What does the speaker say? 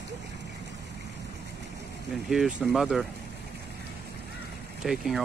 And here's the mother taking